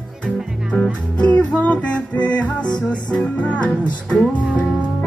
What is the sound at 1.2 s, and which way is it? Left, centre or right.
Music, centre.